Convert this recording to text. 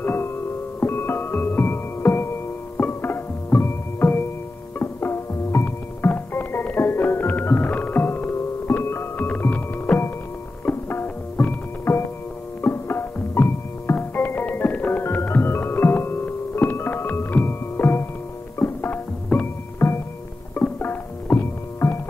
(no speech)